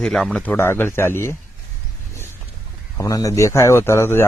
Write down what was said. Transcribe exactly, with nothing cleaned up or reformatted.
એટલે આપણે થોડા આગળ ચાલીએ. આપણને દેખાય એવો તરત જ.